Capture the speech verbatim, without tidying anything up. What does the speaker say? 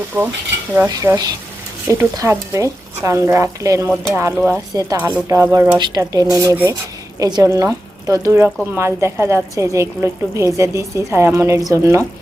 রস রস একটু থাকবে, কারণ রাখলে এর মধ্যে আলু আছে, তা আলুটা আবার রসটা টেনে নেবে, এজন্য। তো দুই রকম মাছ দেখা যাচ্ছে যে এগুলো একটু ভেজে দিয়েছি ছায়ামনির জন্য।